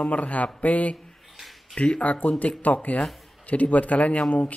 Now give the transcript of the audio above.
Nomor HP di akun TikTok ya. Jadi buat kalian yang mungkin